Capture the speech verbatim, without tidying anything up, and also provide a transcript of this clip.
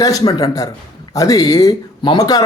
Attachment అంటారు. అది మమకారం.